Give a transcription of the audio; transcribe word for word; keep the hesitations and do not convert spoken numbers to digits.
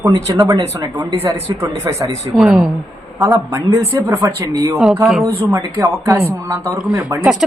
కొన్ని చిన్న బండిల్స్ ఉన్నాయి, twenty saris, twenty five saris కూడా. అలా బండిల్సే ప్రిఫర్ చేయండి. ఈ ఒక్క రోజు మటుకి అవకాశం ఉన్నంత వరకు మీరు బండిల్స్.